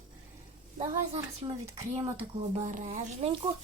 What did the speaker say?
Давай зараз ми відкриємо таку обережненьку.